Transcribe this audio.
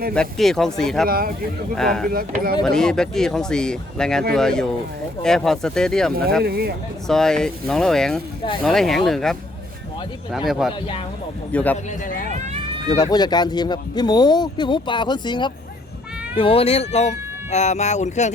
แบ็กกี้คลองสี่ครับ วันนี้แบ็กกี้คลองสี่รายงานตัวอยู่แอร์พอร์ตสเตเดียมนะครับ ซอยหนองละแหวงหนองละแหง1ครับ สนามแอร์พอร์ต อยู่กับผู้จัดการทีมครับ พี่หมู พี่หมูป่าคนสิงห์ครับ พี่หมูวันนี้เรา มาอุ่นเครื่อง